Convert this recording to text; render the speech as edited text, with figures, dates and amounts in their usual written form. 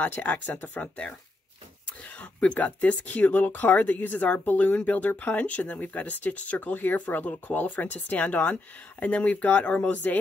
to accent the front there. We've got this cute little card that uses our balloon builder punch, and then we've got a stitch circle here for our little koala friend to stand on. And then we've got our mosaic.